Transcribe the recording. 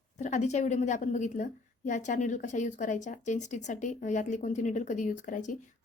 तर आधीच्या व्हिडिओमध्ये आपण बघितलं या चार निडल कशा यूज करायच्या, चेन स्टिचसाठी यातली कोणती निडल कधी यूज करायची.